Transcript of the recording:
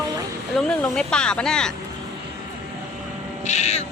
ลุงหนึ่งลงในป่าปะน่ะ